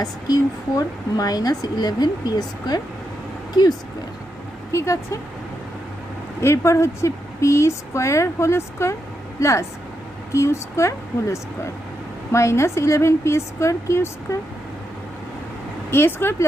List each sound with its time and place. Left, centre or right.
0.0 s a woman's voice: left
4.7 s speech: left
6.4 s speech: left
15.9 s speech: left